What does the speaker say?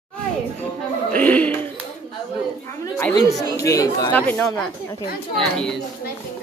Ivan's gay, guys. Stop it, no, I'm not. Okay. Yeah, he is.